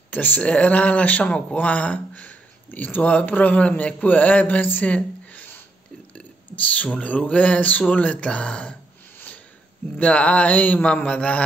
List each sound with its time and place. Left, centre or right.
0.1 s speech: left
6.7 s speech: left
9.9 s speech: left